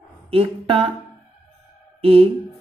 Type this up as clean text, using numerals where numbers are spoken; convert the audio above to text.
एकटा ए.